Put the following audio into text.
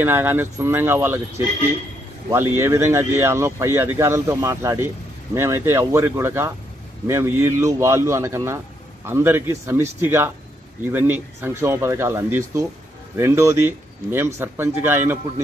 అయినా కానీ క్షుణ్ణంగా వాళ్ళకి చెప్పి వాళ్ళు ఏ విధంగా చేయాలనో పై అధికారులతో మాట్లాడి మేమైతే ఎవ్వరికి కూడా మేము వీళ్ళు వాళ్ళు అనకన్నా అందరికీ సమిష్టిగా ఇవన్నీ సంక్షేమ పథకాలు అందిస్తూ, రెండోది మేము సర్పంచ్గా అయినప్పటి.